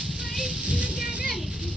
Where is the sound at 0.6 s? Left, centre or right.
Right.